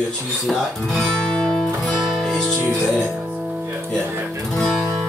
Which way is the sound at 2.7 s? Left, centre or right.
Centre.